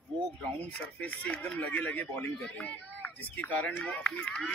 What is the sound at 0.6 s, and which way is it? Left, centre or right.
Speech, left.